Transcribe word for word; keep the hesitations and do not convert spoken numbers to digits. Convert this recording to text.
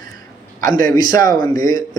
அந்த விசா வந்து.